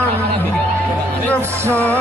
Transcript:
Ngreksa.